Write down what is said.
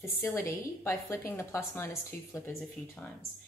facility by flipping the plus minus two flippers a few times.